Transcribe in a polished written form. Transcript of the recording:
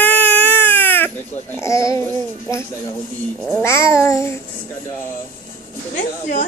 Rekod Angin Kencang first. It's like a hobby. Sekadar Where's your